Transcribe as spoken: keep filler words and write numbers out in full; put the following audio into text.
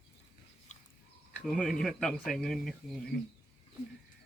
คือมือนี้มันต้องใส่เงินนี่คือมือนี้